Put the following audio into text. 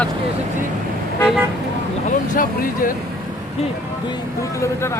আজকে এসেছি এই লালন শাহ ব্রিজের ঠিক 2 কিলোমিটার।